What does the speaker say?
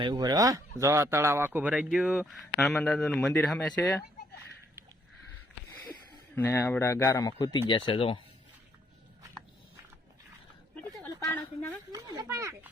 એવું ભરે હા. જો આ તળાવ આખું ભરાઈ ગયું. હનુમાન દાદાનું મંદિર સામે છે ને આપડા ગારામાં ખૂતી ગયા છે જો.